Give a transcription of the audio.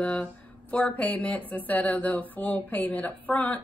The 4 payments instead of the full payment up front.